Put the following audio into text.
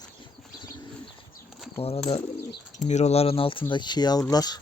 Bu arada miroların altındaki yavrular.